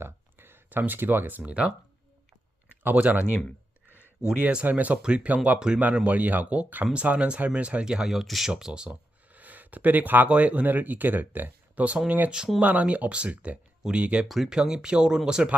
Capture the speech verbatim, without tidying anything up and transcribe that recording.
잠시 기도하겠습니다. 아버지 하나님, 우리의 삶에서 불평과 불만을 멀리하고 감사하는 삶을 살게 하여 주시옵소서. 특별히 과거의 은혜를 잊게 될 때, 또 성령의 충만함이 없을 때 우리에게 불평이 피어오르는 것을.